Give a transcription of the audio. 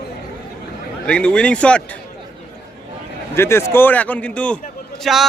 এটা কিন্তু winning shot, যেতে স্কোর এখন কিন্তু 4।